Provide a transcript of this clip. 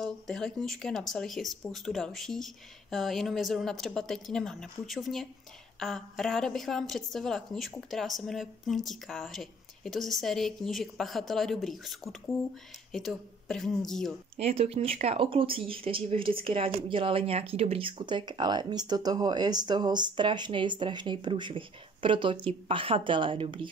Tyhle knížky, napsal jich i spoustu dalších, jenom je zrovna třeba teď nemám na půjčovně. A ráda bych vám představila knížku, která se jmenuje Puntikáři. Je to ze série knížek Pachatelé dobrých skutků, je to první díl. Je to knížka o klucích, kteří by vždycky rádi udělali nějaký dobrý skutek, ale místo toho je z toho strašný, strašný průšvih. Proto ti pachatelé dobrých